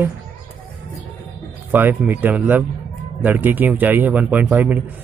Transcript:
5 metre, मतलब लड़के की ऊंचाई है 1.5 मीटर।